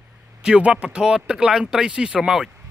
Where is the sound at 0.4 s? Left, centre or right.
Centre.